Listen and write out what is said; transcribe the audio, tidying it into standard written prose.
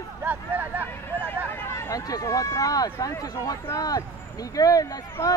Sánchez, ojo atrás, Sánchez, ojo atrás. Miguel, la espalda.